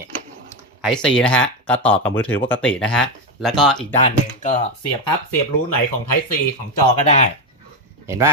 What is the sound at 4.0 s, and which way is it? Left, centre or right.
Speech, left.